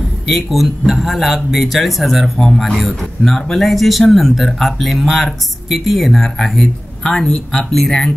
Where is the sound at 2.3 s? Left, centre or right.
Centre.